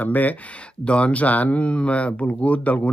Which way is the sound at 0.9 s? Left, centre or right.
Left.